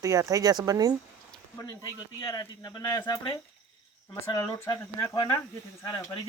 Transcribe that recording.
તૈયાર થઈ જશે બનીને. બનીને થઈ ગયો તૈયાર. આ રીતના બનાવ્યા છે આપણે. મસાલા લોટ સાથે જ નાખવાના, જેથી સારા ભરી.